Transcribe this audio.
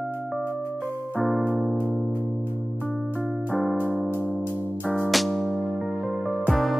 (no speech)